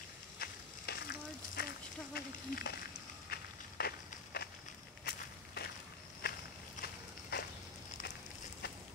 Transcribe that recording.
Birds watch tower এখানে।